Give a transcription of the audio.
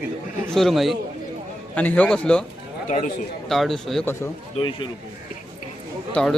सुरमई. आणि ह्यो कसलो? ताडूसो. ताडूसो. ह्यो कसो? 200 रुपये. ताडू.